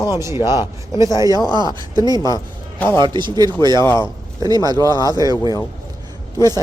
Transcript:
မှမရှိတာ။ဒါပေမဲ့ဆိုင်ရောင်းအားတနေ့မှာထားပါတော့တစ်ရှူးလေးတစ်ခုရောင်းအောင်တနေ့မှာဒေါ်လာ50ဝင်အောင်သူ့ရဲ့ဆိုင်။